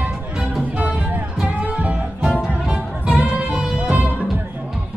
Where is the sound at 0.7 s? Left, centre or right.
Right.